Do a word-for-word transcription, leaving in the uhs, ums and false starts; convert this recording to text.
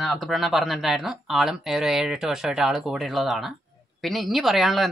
അക്ബറണ്ണ പറഞ്ഞിട്ടുണ്ടായിരുന്നു, ആളും ഒരു ഏഴെട്ട് വർഷമായിട്ട് ആൾ കൂടെ ഉള്ളതാണ്. പിന്നെ ഇനി പറയാനുള്ളത്.